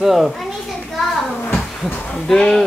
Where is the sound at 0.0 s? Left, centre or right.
Centre.